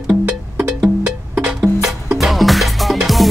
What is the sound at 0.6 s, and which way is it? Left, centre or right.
Music, centre.